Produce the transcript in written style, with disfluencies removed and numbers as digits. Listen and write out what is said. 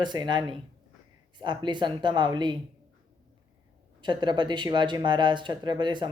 सेनानी, आपली संत माऊली छत्रपती शिवाजी महाराज, छत्रपती.